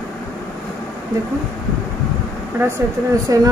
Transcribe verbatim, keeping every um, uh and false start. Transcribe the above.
ଦେଖୁନ୍, ଏଟା ସେଥିରେ ସେନ।